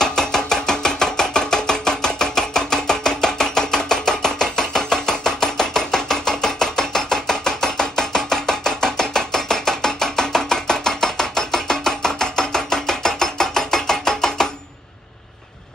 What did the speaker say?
(no speech)